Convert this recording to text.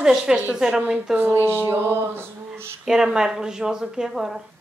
As festas eram muito religiosos. Era mais religioso que agora.